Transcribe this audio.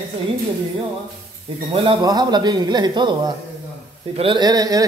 Ese indio, dije yo, ¿va? Y como él habla bien inglés y todo, ¿va? Sí, pero eres.